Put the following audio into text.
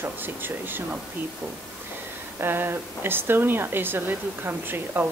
Situation of people. Estonia is a little country.